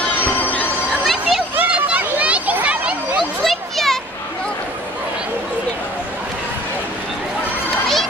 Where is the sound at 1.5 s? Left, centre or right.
Right.